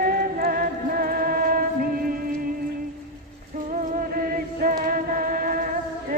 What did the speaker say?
Nad nami, któryś za nas.